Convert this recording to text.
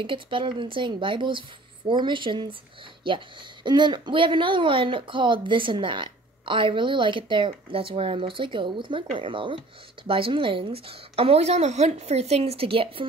Think it's better than saying Bibles for Missions. Yeah. And then we have another one called This and That. I really like it there. That's where I mostly go with my grandma to buy some things. I'm always on the hunt for things to get from